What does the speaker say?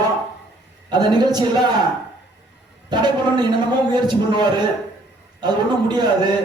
அந்த நிகழ்ச்சியெல்லாம் தடை பண்ணணும்னு என்னென்னமோ முயற்சி பண்ணுவாரு. அது ஒன்றும் முடியாது.